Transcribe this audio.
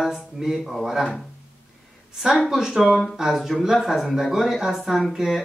دست می آورند. سنگپشتان از جمله خزندگانی هستند که